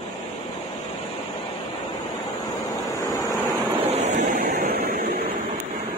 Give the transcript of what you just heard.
(no speech)